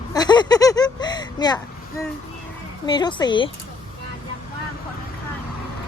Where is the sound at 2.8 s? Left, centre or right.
Centre.